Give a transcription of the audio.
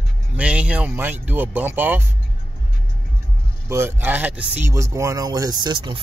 Me and him might do a bump off, but I had to see what's going on with his system.